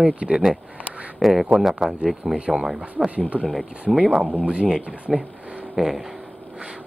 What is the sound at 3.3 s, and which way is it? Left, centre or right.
Speech, right.